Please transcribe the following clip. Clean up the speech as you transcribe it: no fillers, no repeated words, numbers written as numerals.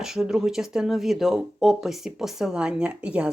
Першу і другу частину відео в описі посилання я.